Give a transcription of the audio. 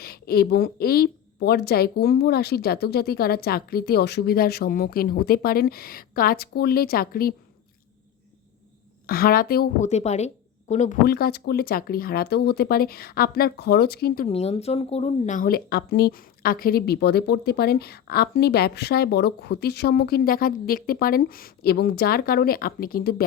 এবং এই পর্যায়ে কুম্ভ রাশির জাতক জাতিকারা চাকরিতে অসুবিধার সম্মুখীন হতে পারেন। কাজ করলে চাকরি হারাতেও হতে পারে, কোনো ভুল কাজ করলে চাকরি হারাতেও হতে পারে। আপনার খরচ কিন্তু নিয়ন্ত্রণ করুন, না হলে আপনি আখেরে বিপদে পড়তে পারেন। আপনি ব্যবসায় বড় ক্ষতির সম্মুখীন দেখতে পারেন এবং যার কারণে আপনি কিন্তু।